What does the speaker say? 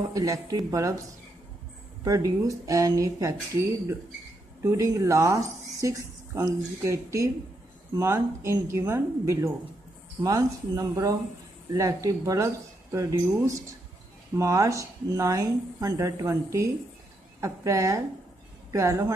Electric bulbs produced in a factory during last 6 consecutive months in given below. Months number of electric bulbs produced: March 920, April 1200.